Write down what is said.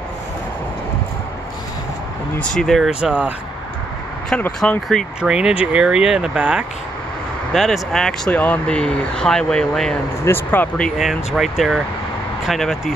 And you see there's kind of a concrete drainage area in the back. That is actually on the highway land. This property ends right there, kind of at the